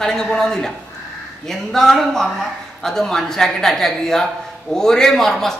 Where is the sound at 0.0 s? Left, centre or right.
Centre.